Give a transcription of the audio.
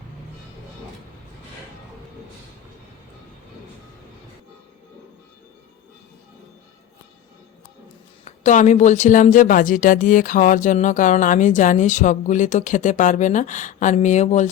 তো আমি বলছিলাম যে ভাজিটা দিয়ে খাওয়ার জন্য, কারণ আমি জানি সবগুলি তো খেতে পারবে না, আর মেয়েও।